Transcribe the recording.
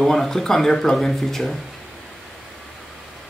You want to click on their plugin feature.